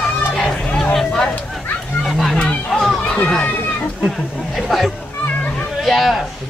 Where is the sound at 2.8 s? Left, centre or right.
Centre.